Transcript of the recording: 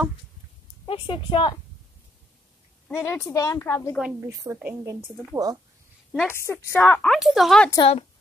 Next trick shot. Later today, I'm probably going to be flipping into the pool. Next trick shot onto the hot tub.